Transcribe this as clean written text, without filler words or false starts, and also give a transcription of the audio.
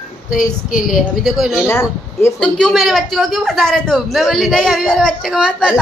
तो इसके लिए अभी देखो इन्होंने तो क्यों मेरे बच्चे को क्यों फंसा रहे तुम? मैं बोली नहीं, अभी मेरे बच्चे को मत फंसा।